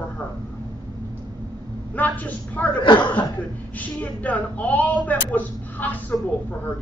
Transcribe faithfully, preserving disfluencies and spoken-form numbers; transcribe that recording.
Her. Not just part of what she could. She had done all that was possible for her.